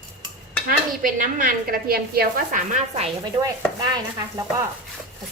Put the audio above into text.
ถ้ามีเป็นน้ำมันกระเทียมเจียวก็สามารถใส่เข้าไปด้วยได้นะคะ แล้วก็